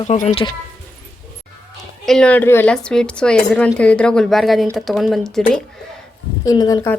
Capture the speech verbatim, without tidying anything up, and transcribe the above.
ಹೋಗನ್ರಿ. ಇಲ್ಲಿ ನೋಡ್ರಿ, ಇವೆಲ್ಲ ಸ್ವೀಟ್ಸು ಎದುರು ಅಂತ ಹೇಳಿದ್ರೆ ಗುಲ್ಬರ್ಗಾದಿಂದ ತೊಗೊಂಡು ಬಂದಿದ್ವಿ ರೀ. ಇನ್ನು ತನಕ.